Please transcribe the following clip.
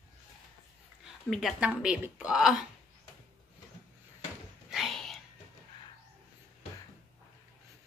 Bigat ng baby ko. Ay.